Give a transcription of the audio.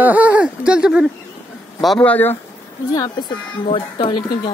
चल चल फिर बाबू आ जाओ। मुझे यहाँ पे सब टॉयलेट के।